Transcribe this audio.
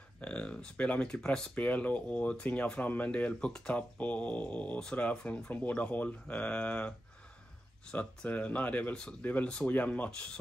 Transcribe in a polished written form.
Spelar mycket pressspel och tvingar fram en del pucktapp och sådär från båda håll. Så att nej, det är väl så jämn match.